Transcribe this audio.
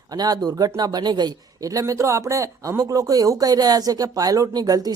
અને આ દુર્ઘટના બની ગઈ. એટલે મિત્રો, આપણે અમુક લોકો એવું કહી રહ્યા છે કે પાયલોટની ગલતી.